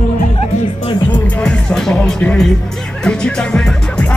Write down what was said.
To jest państwo Polski. Gucci.